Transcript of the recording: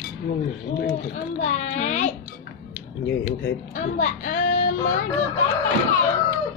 Ngon này không ăn thịt. Ông bà. Như ăn thịt. Ông bà mới đi tới đây.